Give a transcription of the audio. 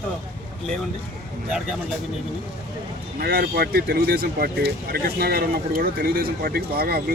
లేవండి, ఏడకేమంటే అవి. అన్నగారి పార్టీ తెలుగుదేశం పార్టీ. హరికృష్ణ గారు ఉన్నప్పుడు కూడా తెలుగుదేశం పార్టీకి బాగా అభివృద్ధి.